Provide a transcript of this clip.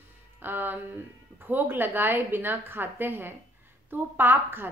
भोग लगाए बिना खाते हैं तो वो पाप खाते।